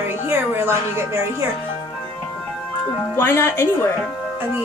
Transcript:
Married here, we're allowing you to get married here. Why not anywhere? I mean,